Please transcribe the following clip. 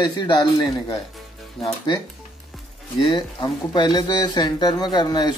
ऐसी डाल लेने का है। यहाँ पे ये हमको पहले तो ये सेंटर में करना है।